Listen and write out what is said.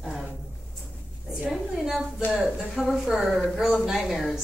Strangely enough, the cover for Girl of Nightmares.